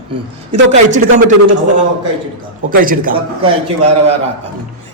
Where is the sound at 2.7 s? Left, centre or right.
Right.